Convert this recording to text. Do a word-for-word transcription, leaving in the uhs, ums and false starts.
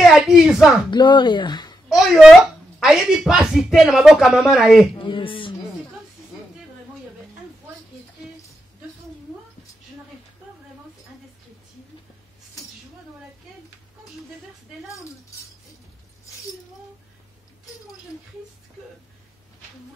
Ya dix ans. Gloria. Oyo ayebi pasi te na maboko ya mama na ye. Yes. C'est comme si c'était vraiment, il y avait un voile qui était devant moi. Je n'arrive pas vraiment, c'est indescriptible. Cette joie dans laquelle, quand je déverse des larmes, c'est tellement, tellement j'aime Christ que.